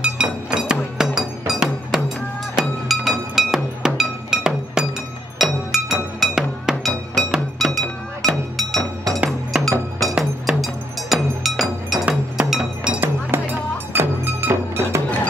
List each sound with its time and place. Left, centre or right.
0.0 s music: centre
6.1 s clink: centre
8.5 s music: centre
12.4 s clink: centre
13.3 s music: right